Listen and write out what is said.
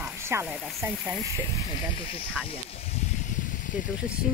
下来的山泉水，那边都是茶园，这都是新。